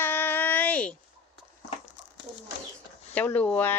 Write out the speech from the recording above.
เจ้ารวย